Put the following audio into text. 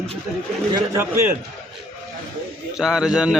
4000 ને.